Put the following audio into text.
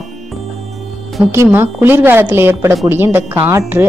முக்கியமா குளிர்காலத்துல ஏற்படக்கூடிய இந்த காற்று